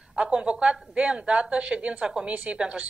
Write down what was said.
A convocat de îndată ședința Comisiei pentru